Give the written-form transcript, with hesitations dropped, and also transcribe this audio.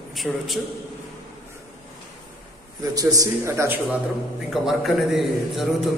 చూడొచ్చు. ఇది వచ్చేసి అటాచ్డ్ బాత్రూమ్. ఇంకా వర్క్ అనేది జరుగుతుంది.